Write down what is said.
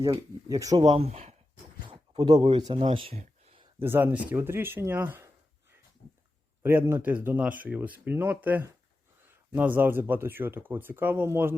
Якщо вам подобаються наші дизайнерські от рішення, приєднуйтесь до нашої спільноти. У нас завжди багато чого такого цікавого можна.